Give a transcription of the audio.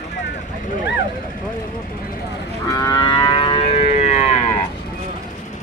(no speech)